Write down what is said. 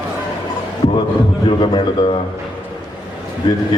ಬೃಹತ್ ಉದ್ಯೋಗ ಮೇಳದ ವೇದಿಕೆ.